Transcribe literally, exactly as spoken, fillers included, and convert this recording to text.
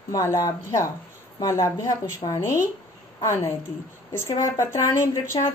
मालाभ्यः, मालाभ्यः पुष्पाणि आनयति। इसके बाद पत्राणि वृक्षात्।